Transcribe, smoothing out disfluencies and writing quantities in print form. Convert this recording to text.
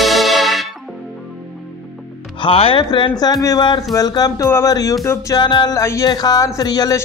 Hi friends and viewers, welcome to our YouTube channel IA Khan's real.